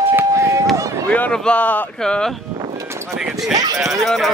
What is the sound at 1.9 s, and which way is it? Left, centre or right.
Speech, centre.